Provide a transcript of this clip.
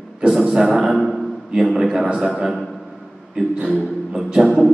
Kesengsaraan yang mereka rasakan itu mencakup.